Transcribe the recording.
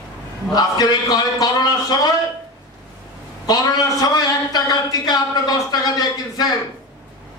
আজকের এই করোনার সময় 1 টাকার টিকা আপনি 10 টাকা দিয়ে কিনছেন।